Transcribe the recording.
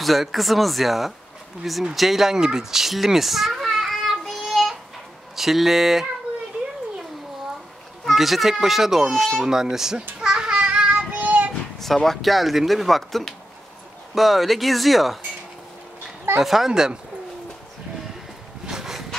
Güzel kızımız ya. Bu bizim Ceylan gibi çillimiz. Çilli. Gece tek başına doğurmuştu bunun annesi. Sabah geldiğimde bir baktım böyle geziyor. Efendim.